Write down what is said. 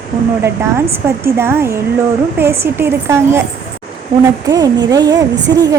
உன்னோட டான்ஸ் பற்றி தான் எல்லோரும் பேசிட்டு இருக்காங்க. உனக்கு நிறைய விசிறிகள்.